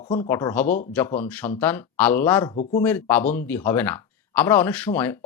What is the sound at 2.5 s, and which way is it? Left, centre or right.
Speech, left.